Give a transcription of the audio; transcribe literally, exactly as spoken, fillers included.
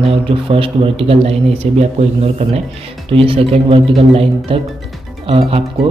है और जो first vertical line है इसे भी आपको इग्नोर करना है। तो ये second vertical line तक आपको।